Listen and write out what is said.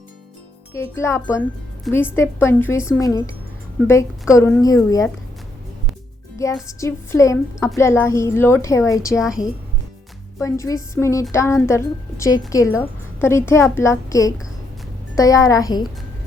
केकला आपण 20 ते 25 मिनिट बेक करून घेऊयात. गॅसची फ्लेम आपल्याला ही लो ठेवायची आहे. 25 मिनिटानंतर चेक केलं तर इथे आपला केक तयार आहे.